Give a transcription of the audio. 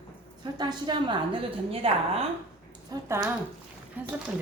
설탕 싫어하면 안 넣어도 됩니다. 설탕 한 스푼.